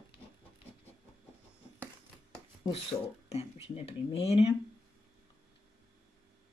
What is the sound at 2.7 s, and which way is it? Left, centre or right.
Speech, left.